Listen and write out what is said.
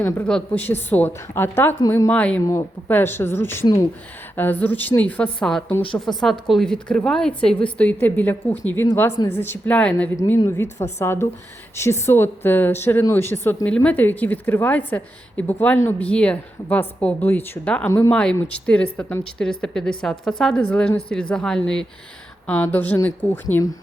Наприклад, по 600. А так ми маємо, по-перше, зручний фасад, тому що фасад, коли відкривається і ви стоїте біля кухні, він вас не зачіпляє, на відміну від фасаду 600, шириною 600 мм, який відкривається і буквально б'є вас по обличчю. Да? А ми маємо 400, там 450 фасади, в залежності від загальної довжини кухні.